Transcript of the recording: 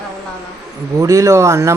గుడిలో అన్న.